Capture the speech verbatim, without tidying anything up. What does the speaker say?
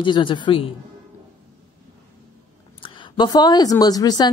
twenty twenty-three. Before his most recent